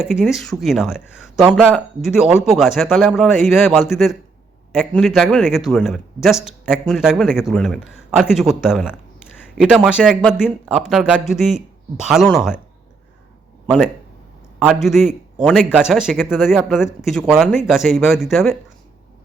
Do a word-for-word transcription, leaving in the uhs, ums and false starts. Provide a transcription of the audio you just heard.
একই জিনিস শুকিয়ে না হয়। তো আমরা যদি অল্প গাছ হয় তাহলে আপনারা এইভাবে বালতিতে এক মিনিট রাখবেন, রেখে তুলে নেবেন, জাস্ট এক মিনিট রাখবেন, রেখে তুলে নেবেন, আর কিছু করতে হবে না। এটা মাসে একবার দিন। আপনার গাছ যদি ভালো না হয়, মানে আর যদি অনেক গাছ হয়, সেক্ষেত্রে দাঁড়িয়ে আপনাদের কিছু করার নেই, গাছে এইভাবে দিতে হবে।